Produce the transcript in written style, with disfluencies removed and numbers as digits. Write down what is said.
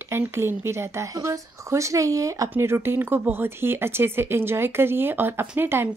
And clean भी रहता है। तो बस खुश रहिए, अपने रूटीन को बहुत ही अच्छे से एंजॉय करिए और अपने टाइम।